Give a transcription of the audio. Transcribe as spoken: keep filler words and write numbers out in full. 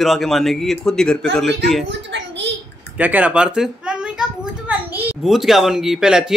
करवा के मानेगी, ये खुद ही घर पे कर लेती है। भूत बन गई। क्या कह रहा पार्थ? मम्मी तो भूत बन गई। भूत क्या बन गई? पहले थी।